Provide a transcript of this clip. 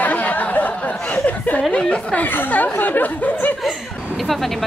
Zay le izy tamin'ny voalohany. Efa avy any.